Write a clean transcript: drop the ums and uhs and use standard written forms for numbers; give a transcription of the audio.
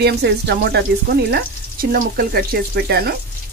Medium size tomato తీసుకొని ఇలా చిన్న ముక్కలు కట్ చేసి పెట్టాను.